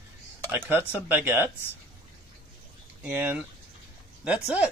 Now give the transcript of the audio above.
I cut some baguettes, and that's it.